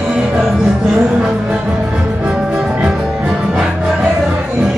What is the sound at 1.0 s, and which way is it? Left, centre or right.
Music, centre.